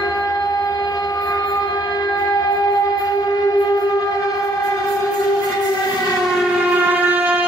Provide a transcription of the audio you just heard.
(no speech)